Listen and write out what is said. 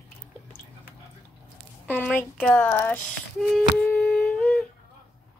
Oh my gosh.